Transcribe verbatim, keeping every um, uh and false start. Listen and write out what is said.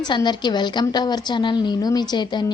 అందరికీ welcome to our channel. నేను మీ చైతన్య.